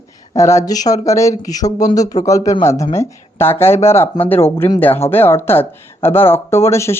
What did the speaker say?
রাজ্য সরকারের কৃষক বন্ধু প্রকল্পের মাধ্যমে টাকা এবার আপনাদের অগ্রিম দেওয়া হবে, অর্থাৎ এবার অক্টোবরের শেষে।